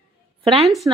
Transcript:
France.